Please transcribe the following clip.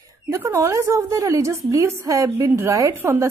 देखो, knowledge of the religious beliefs have been derived from the